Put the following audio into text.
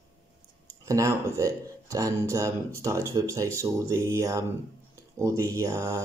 And out of it, and started to replace all the